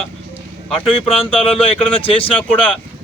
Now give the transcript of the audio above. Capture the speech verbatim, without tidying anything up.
అటవీ ప్రాంతాలలో ఎక్కడైనా చేసినా కూడా.